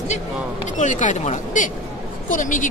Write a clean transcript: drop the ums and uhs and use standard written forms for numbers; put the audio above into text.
ね。で、これで変えてもらう。で、この右。